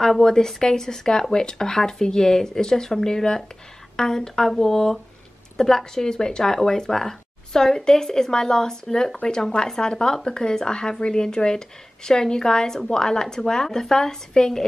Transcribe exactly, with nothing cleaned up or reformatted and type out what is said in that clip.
I wore this skater skirt, which I've had for years. It's just from New Look. And I wore the black shoes, which I always wear. So this is my last look, which I'm quite sad about because I have really enjoyed showing you guys what I like to wear. The first thing